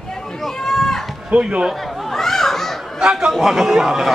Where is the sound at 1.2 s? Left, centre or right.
Right.